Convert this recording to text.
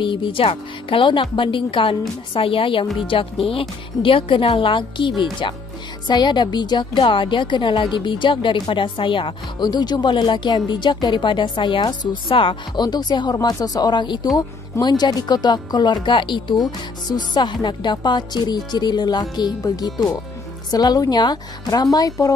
Bijak. Kalau nak bandingkan saya yang bijak ni, dia kena lagi bijak. Saya dah bijak dah, dia kena lagi bijak daripada saya. Untuk jumpa lelaki yang bijak daripada saya, susah. Untuk saya hormat seseorang itu, menjadi ketua keluarga itu, susah nak dapat ciri-ciri lelaki begitu. Selalunya, ramai.